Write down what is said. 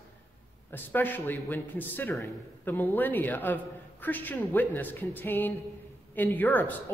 especially when considering the millennia of Christian witness contained in Europe's